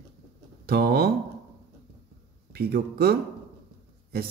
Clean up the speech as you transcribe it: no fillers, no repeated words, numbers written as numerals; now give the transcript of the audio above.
The 비교급.